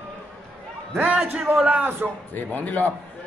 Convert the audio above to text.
Nechi golazo. Si, bon di lop.